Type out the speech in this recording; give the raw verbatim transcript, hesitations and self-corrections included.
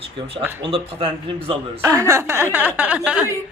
Çıkıyormuş. Artık onda patentini biz alıyoruz. Aynen. Videoyu.